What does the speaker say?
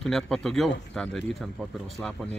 Net patogiau tą daryti ant popieriaus lapo nei.